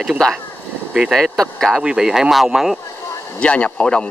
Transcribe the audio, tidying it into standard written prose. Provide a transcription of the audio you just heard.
Chúng ta. Vì thế tất cả quý vị hãy mau mắn gia nhập hội đồng.